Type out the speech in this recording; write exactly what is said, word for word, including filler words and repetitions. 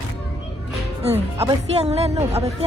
อืมเอาไปเฟี้ยงเล่นลูก เอาไปเฟี้ยง